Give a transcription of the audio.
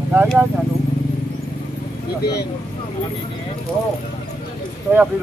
Gaya niya, no? BBM. Oo. Kaya.